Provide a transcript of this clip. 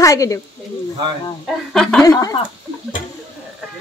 High কৈ দিয়ক।